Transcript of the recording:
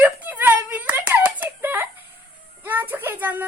Çok güzel villa gerçekten. Ya çok heyecanlandım.